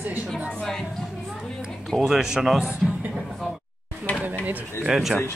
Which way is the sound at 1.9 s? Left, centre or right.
Centre.